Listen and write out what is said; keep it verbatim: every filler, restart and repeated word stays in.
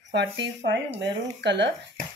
Forty five maroon colour.